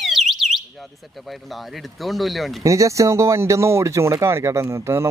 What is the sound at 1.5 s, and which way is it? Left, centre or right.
Speech, centre.